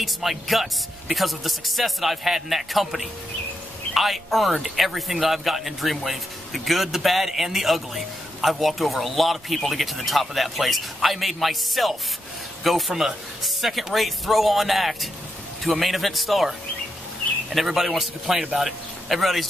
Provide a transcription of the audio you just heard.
Hates my guts because of the success that I've had in that company. I earned everything that I've gotten in Dreamwave, the good, the bad, and the ugly. I've walked over a lot of people to get to the top of that place. I made myself go from a second-rate throw-on act to a main event star. And everybody wants to complain about it. Everybody's